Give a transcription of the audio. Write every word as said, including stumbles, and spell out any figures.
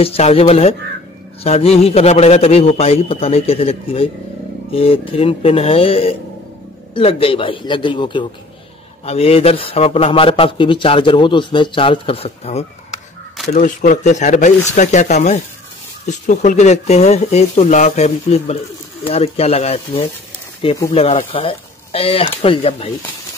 Chargeable है, charging ही करना पड़ेगा तभी हो पाएगी, पता नहीं कैसे लगती भाई। ये थ्री पिन है, लग गई भाई, लग गई, ओके ओके। अब ये इधर हम अपना, हमारे पास कोई भी चार्जर हो तो उसमें चार्ज कर सकता हूँ। चलो इसको रखते हैं साइड। भाई इसका क्या काम है, इसको खोल के देखते हैं। ये तो लॉक है बिल्कुल बड़े यार, क्या लगा है इसमें, टेप उप लगा रखा है। ए, खुल जा भाई।